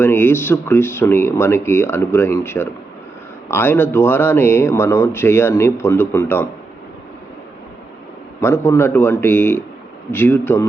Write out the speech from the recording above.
యేసుక్రీస్తుని మనకి అనుగ్రహించారు. ఆయన ద్వారానే మనం జయాన్ని పొందుకుంటాం. మనకున్నటువంటి జీవితంలో.